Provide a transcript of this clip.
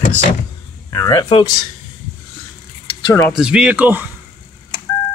All right, folks, turn off this vehicle.